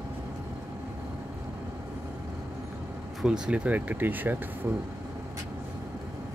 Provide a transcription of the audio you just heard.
ফুল স্লিভের একটা T shirt, ফুল।